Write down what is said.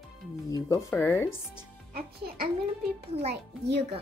You go first. Actually, I'm going to be polite. You go.